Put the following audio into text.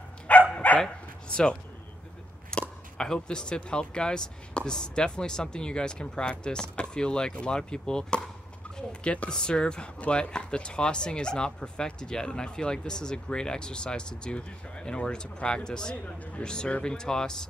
Okay, so I hope this tip helped, guys. This is definitely something you guys can practice. I feel like a lot of people get the serve, but the tossing is not perfected yet, and I feel like this is a great exercise to do in order to practice your serving toss.